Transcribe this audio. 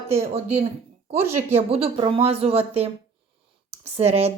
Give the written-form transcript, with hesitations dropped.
Один коржик я буду промазувати всередину.